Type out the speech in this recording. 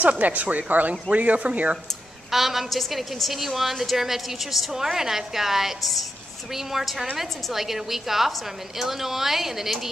What's up next for you, Carling? Where do you go from here? I'm just going to continue on the Duramed Futures Tour, and I've got 3 more tournaments until I get a week off. So I'm in Illinois and then